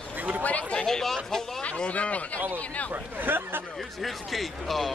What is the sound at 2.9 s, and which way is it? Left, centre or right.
Speech, right.